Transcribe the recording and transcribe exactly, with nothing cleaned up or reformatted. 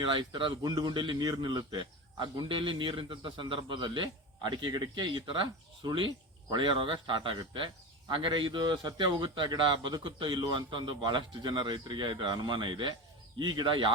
ನೀರು ಹಾಯಿಸ್ತಾರೆ, ಅದು ಗುಂಡು ಗುಂಡಿಯಲ್ಲಿ ನೀರು ನಿಲ್ಲುತ್ತೆ. ಆ ಗುಂಡಿಯಲ್ಲಿ ನೀರು ನಿಂತಂತ ಸಂದರ್ಭದಲ್ಲಿ ಅಡಿಕೆ ಗಿಡಕ್ಕೆ ಈ ತರ ಸುಳಿ ಕೊಳೆಯ ರೋಗ ಸ್ಟಾರ್ಟ್ ಆಗುತ್ತೆ. ಹಾಗಾದ್ರೆ ಇದು ಸತ್ಯ ಹೋಗುತ್ತಾ, ಗಿಡ ಬದುಕುತ್ತೋ ಇಲ್ವೋ ಅಂತ ಒಂದು ಬಹಳಷ್ಟು ಜನ ರೈತರಿಗೆ ಇದು ಅನುಮಾನ ಇದೆ. ಈ ಗಿಡ ಯಾವ.